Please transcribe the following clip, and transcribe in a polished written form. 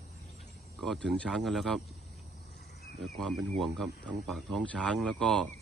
ก็ถึงช้างกันแล้วครับ ด้วยความเป็นห่วงครับทั้งปากท้องช้างแล้วก็